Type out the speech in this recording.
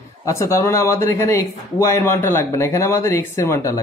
আচ্ছা, তার মানে আমাদের এখানে এক্স ওয়াই এর মানটা লাগবে না, এখানে আমাদের এক্স এর মানটা লাগবে।